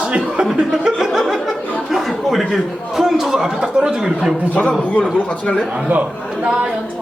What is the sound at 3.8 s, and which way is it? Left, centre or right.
Speech, right.